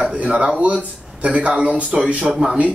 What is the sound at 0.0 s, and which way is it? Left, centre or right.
A man's voice, right.